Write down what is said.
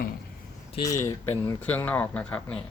ที่เป็นเครื่องนอกนะครับเนี่ย